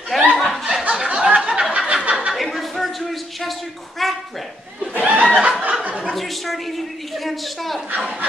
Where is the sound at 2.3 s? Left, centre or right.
Centre.